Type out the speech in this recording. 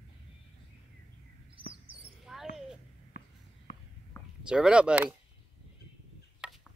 Serve it up, buddy.